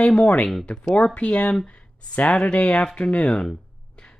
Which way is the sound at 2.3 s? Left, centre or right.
Left.